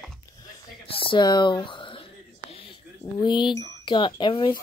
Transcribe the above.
So we got everything.